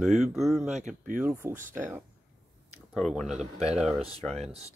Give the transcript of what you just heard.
Noobru make a beautiful stout. Probably one of the better Australian